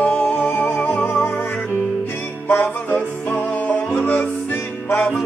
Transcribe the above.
He marvelous, marvelous, marvelous.